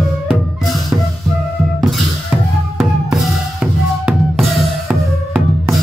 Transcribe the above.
(no speech)